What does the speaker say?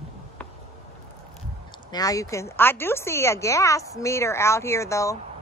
Now you can, I do see a gas meter out here though.